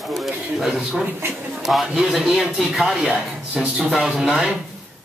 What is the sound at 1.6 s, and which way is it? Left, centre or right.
A man's voice, centre.